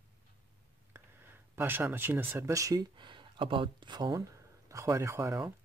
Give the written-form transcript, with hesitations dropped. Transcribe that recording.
پاشان ئەچینە سەر بەشی About Phone لە خواری خوارەوە.